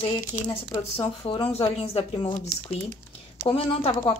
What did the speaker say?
Usei aqui nessa produção foram os olhinhos da Primor Biscuit. Como eu não tava com a